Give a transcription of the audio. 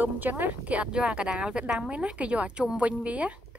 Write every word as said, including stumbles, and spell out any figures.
អញ្ចឹងគេអត់យកអាកដាលវាដាំទេណាគេយកអាជុំវិញវា។